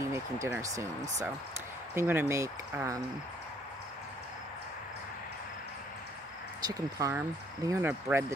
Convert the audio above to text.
Making dinner soon, so I think I'm gonna make chicken parm. I think I'm gonna bread the